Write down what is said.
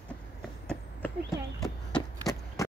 Okay.